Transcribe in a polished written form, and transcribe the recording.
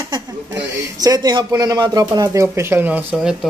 So ito yung hapunan ng mga tropa natin official, no? So ito.